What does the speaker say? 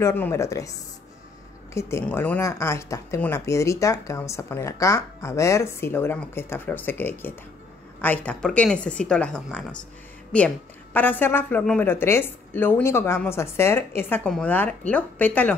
Flor número 3. ¿Qué tengo? ¿Alguna? Ah, ahí está. Tengo una piedrita que vamos a poner acá. A ver si logramos que esta flor se quede quieta. Ahí está, porque necesito las dos manos. Bien, para hacer la flor número 3, lo único que vamos a hacer es acomodar los pétalos.